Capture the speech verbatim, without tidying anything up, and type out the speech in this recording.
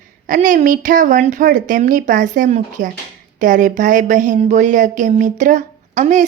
અને મીઠા વનફળ તેમની પાસે મૂક્યા. ત્યારે ભાઈ બહેન બોલ્યા કે મિત્ર, અમે